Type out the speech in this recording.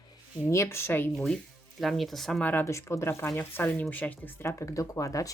Nie przejmuj. Dla mnie to sama radość podrapania, wcale nie musiałaś tych zdrapek dokładać.